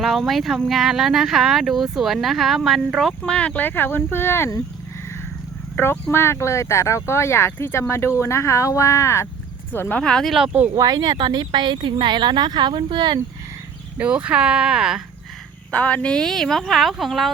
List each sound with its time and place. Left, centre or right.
0.0 s speech: centre
3.2 s speech: centre; by 4.6 s left
5.7 s speech: left
9.9 s speech: centre
10.8 s speech: right
14.0 s speech: centre
15.7 s speech: centre